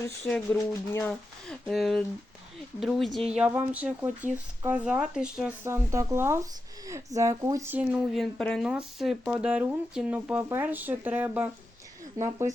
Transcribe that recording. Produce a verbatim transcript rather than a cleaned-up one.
Грудня. Е, Друзі, я вам ще хотів сказати, що Санта Клаус, за яку ціну він приносить подарунки. Ну, по-перше, треба написати.